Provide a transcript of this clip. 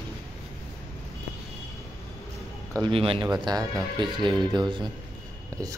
कल भी मैंने बताया था पिछले वीडियोस में। इस।